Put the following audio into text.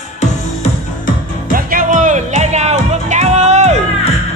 Các cháu ơi, lên nào các cháu ơi.